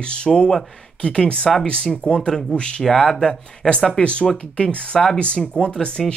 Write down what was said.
Pessoa que quem sabe se encontra angustiada, esta pessoa que quem sabe se encontra sem